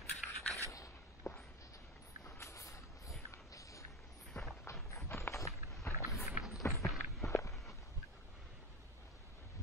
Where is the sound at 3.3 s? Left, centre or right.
Left.